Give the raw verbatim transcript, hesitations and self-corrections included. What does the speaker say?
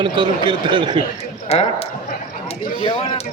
करून कीर्तन. हा.